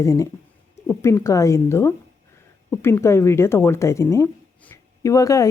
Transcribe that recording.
ಇದ್ದೀನಿ. ಉಪ್ಪಿನಕಾಯಿ ವೀಡಿಯೋ ತೊಗೊಳ್ತಾ ಇದ್ದೀನಿ ಇವಾಗ.